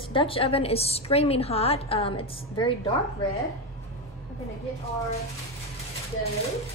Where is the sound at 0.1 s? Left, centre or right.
Centre.